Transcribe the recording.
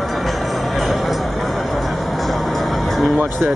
And watch that.